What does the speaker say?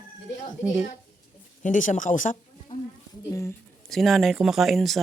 Hindi. Hindi siya makausap. Si nanay kumakain sa